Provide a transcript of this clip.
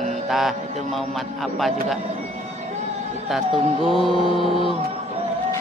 Entah itu mau mat apa juga. Kita tunggu.